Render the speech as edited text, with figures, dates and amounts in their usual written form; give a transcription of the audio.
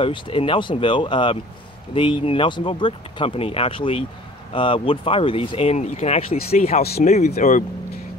In Nelsonville, the Nelsonville Brick Company actually would fire these, and you can actually see how smooth or